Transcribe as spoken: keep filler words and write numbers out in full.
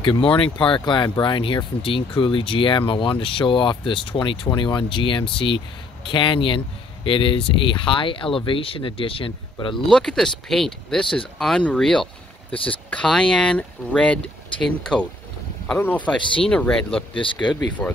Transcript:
Good morning, Parkland. Brian here from Dean Cooley G M. I wanted to show off this twenty twenty-one G M C Canyon. It is a high elevation edition, but look at this paint. This is unreal. This is cyan red tin coat. I don't know if I've seen a red look this good before.